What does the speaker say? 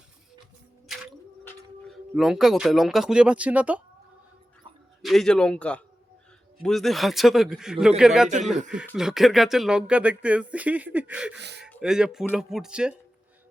লঙ্কা কোথায়? লঙ্কা খুঁজে পাচ্ছি না তো। এই যে লঙ্কা, বুঝতে পারছো তো? লোকের কাছে লঙ্কা দেখতে এসেছি। এই যে ফুলও ফুটছে।